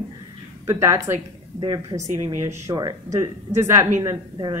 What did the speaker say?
But that's like they're perceiving me as short. Does that mean that they're